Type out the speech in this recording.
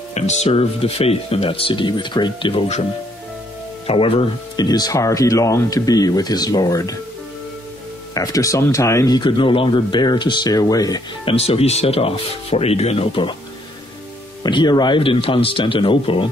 and served the faith in that city with great devotion. However, in his heart he longed to be with his Lord. After some time he could no longer bear to stay away, and so he set off for Adrianople. When he arrived in Constantinople,